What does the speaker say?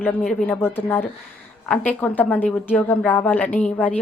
మీరు వినబోతున్నారు. అంటే కొంతమంది ఉద్యోగం రావాలని వారి.